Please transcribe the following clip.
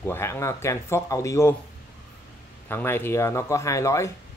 Của hãng Kenford Audio. Thằng này thì nó có hai lõi.